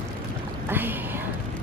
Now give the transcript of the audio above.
Ay.